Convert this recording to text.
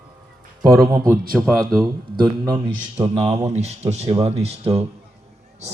পরম পূজ্যপাদ দৈন্যনিষ্ঠ নামনিষ্ঠ সেবানিষ্ঠ।